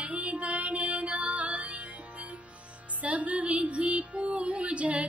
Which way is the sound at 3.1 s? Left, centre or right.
Right.